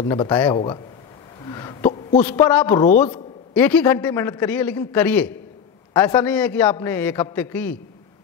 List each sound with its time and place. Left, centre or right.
0.0 s a man's voice: centre
1.4 s wail: centre
2.2 s a man's voice: centre